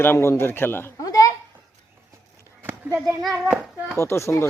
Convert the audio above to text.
গ্রামগঞ্জের খেলা কত সুন্দর।